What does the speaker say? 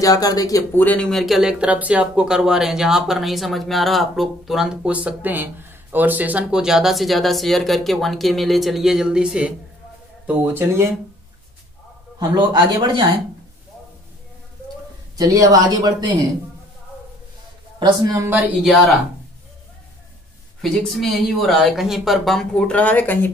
जाकर देखिए, पूरे न्यूमेरिकल एक तरफ से आपको करवा रहे हैं, जहां पर नहीं समझ में आ रहा आप लोग तुरंत पूछ सकते हैं। और सेशन को ज्यादा से ज्यादा शेयर करके 1K में ले चलिए जल्दी से। तो चलिए हम लोग आगे बढ़ जाएं। चलिए अब आगे बढ़ते हैं। प्रश्न नंबर 11, फिजिक्स में यही हो रहा है, कहीं पर बम फूट रहा है, कहीं।